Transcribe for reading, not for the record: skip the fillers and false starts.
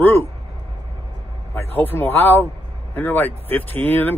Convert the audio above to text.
Like Hope from Ohio, and they're like 15, and them.